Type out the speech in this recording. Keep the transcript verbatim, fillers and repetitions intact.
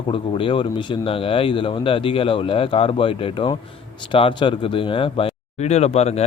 கொடுக்கக்கூடிய ஒரு மிஷின் தாங்க. இதில் வந்து அதிக அளவில் கார்போஹைட்ரேட்டும் ஸ்டார்ச்சும் இருக்குதுங்க. வீடியோவில் பாருங்கள்.